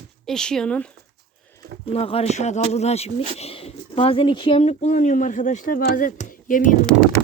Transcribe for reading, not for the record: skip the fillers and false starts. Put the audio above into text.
Eşi onun. Bunlar karışığa daldılar şimdi. Bazen iki yemlik kullanıyorum arkadaşlar. Bazen yem.